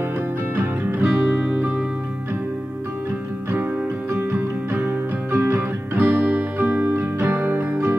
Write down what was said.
(no speech)